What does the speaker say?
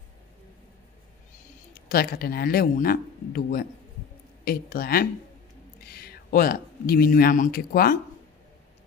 3 catenelle, 1, 2 e 3. Ora diminuiamo anche qua.